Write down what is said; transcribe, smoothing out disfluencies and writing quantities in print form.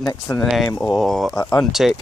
next to the name or untick.